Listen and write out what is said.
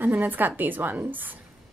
And then it's got these ones.